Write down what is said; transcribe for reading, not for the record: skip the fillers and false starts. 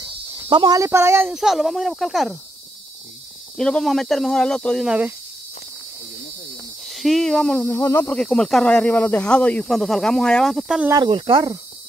Vamos a salir para allá de un solo, vamos a ir a buscar el carro. Sí. Y nos vamos a meter mejor al otro de una vez. Pues yo no sé, yo no. Sí, vámonos mejor, no, porque como el carro allá arriba lo has dejado y cuando salgamos allá va a estar largo el carro.